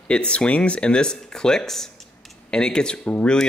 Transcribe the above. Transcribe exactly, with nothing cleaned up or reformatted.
It swings and this clicks and it gets really